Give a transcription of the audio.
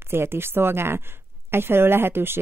Célt is szolgál. Egyfelől lehetőség.